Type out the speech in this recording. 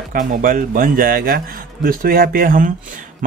आपका मोबाइल बन जाएगा। दोस्तों यहाँ पे हम।